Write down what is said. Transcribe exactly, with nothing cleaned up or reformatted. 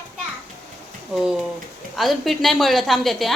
हो, अजून पीठ नाही मळलं, थांब देते. हा.